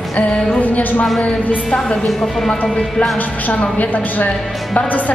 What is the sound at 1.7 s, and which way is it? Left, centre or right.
Speech, centre.